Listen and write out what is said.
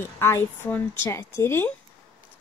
iPhone 4.